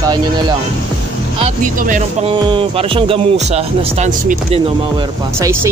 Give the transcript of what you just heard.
Nyo na lang. At dito meron pang para siyang gamusa na Stan Smith din, no, mga werpa. Size